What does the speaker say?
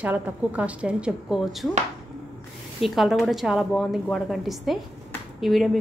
చాలా తక్కువ కాస్ట్ అని చెప్పుకోవచ్చు. ఈ కలర్ కూడా చాలా బాగుంది గోడ కంటిస్తే. ఈ వీడియో మీకు